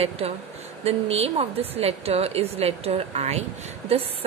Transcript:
Letter. The name of this letter is letter I. The